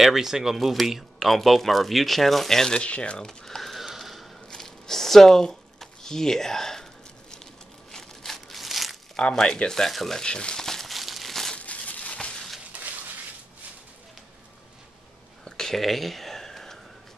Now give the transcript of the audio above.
Every single movie on both my review channel and this channel. So, yeah. I might get that collection. Okay.